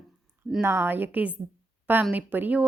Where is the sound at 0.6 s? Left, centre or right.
Right.